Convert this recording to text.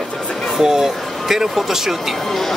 For telephoto shooting.